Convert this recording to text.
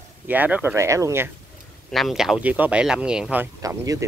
Giá rất là rẻ luôn nha. 5 chậu chỉ có 75.000 thôi, cộng với tiền.